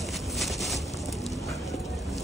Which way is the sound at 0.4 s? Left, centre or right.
Centre.